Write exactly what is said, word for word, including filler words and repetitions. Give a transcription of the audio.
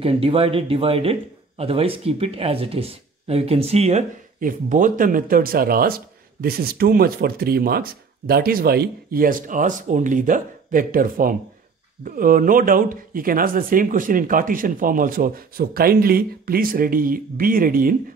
You can divide it, divide it, otherwise keep it as it is. Now you can see here, if both the methods are asked, this is too much for three marks. That is why he has asked only the vector form. Uh, no doubt you can ask the same question in Cartesian form also. So kindly please ready, be ready in.